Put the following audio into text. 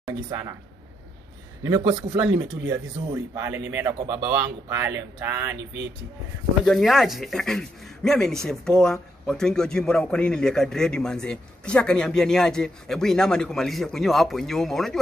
Sana. Nimekuwa siku fulani nimetulia vizuri pale, nimeenda kwa baba wangu pale mtaani viti. Unajua ni aje? Mimi amenishave poa, watu wengi wajui mbona kwa nini niliweka dread manze. Kisha akaniambia ni aje, hebu inama nikumalizie kunyoa hapo nyuma. Unajua.